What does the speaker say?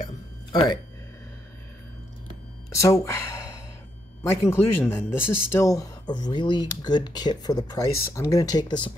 All right. So my conclusion then, this is still a really good kit for the price. I'm going to take this apart.